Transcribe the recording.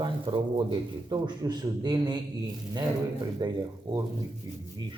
Проводить і товщу судини, і нерви, придає форму і підвішує.